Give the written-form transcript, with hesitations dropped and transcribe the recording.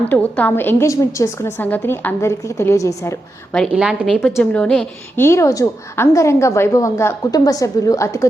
అంటూ తాము ఎంగేజ్మెంట్ చేసుకున్న సంగతిని అందరికీ తెలియజేశారు. మరి ఇలాంటి నేపథ్యంలోనే ఈ రోజు అంగరంగ వైభవంగా కుటుంబ సభ్యులు అతి